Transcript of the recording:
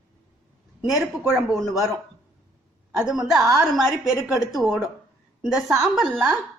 நெருப்பு குழம்பு ஒன்று வரும். அது வந்து ஆறு மாதிரி பெருக்கெடுத்து ஓடும். இந்த சாம்பல்லாம்.